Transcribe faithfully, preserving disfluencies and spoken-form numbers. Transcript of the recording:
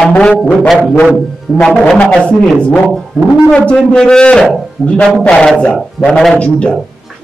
hweBhabhironi, umambo hwamaAssyrianswo huri kungotenderera huchida kuparadza vana vaJudha.